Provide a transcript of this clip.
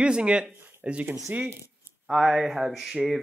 Using it, as you can see, I have shaved.